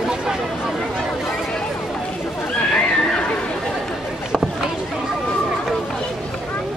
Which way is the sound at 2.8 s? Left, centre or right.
Left.